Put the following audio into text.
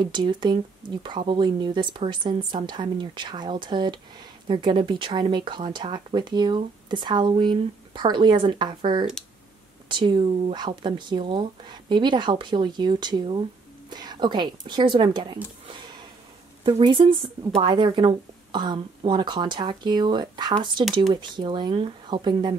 I do think you probably knew this person sometime in your childhood. They're going to be trying to make contact with you this Halloween, partly as an effort to help them heal, maybe to help heal you too. Okay, here's what I'm getting. The reasons why they're going to want to contact you has to do with healing, helping them